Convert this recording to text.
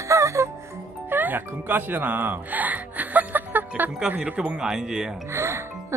야, 금가시잖아. 야, 금가스는 이렇게 먹는 거 아니지.